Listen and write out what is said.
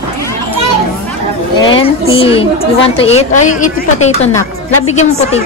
And tea. You want to eat? Oh, you eat the potato na. Labigyan mo potato.